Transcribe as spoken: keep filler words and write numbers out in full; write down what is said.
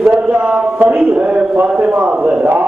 दर्जा करी है फातिमा ज़हरा।